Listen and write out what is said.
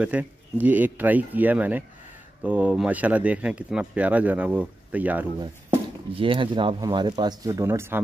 थे। ये एक ट्राई किया है मैंने, तो माशाल्लाह देख रहे हैं कितना प्यारा जो है ना वो तैयार हुआ है। ये है जनाब हमारे पास जो डोनट्स हम।